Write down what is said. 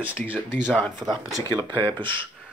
It's designed for that particular purpose.